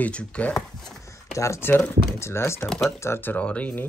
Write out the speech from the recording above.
juga. Charger yang jelas dapat charger ori ini.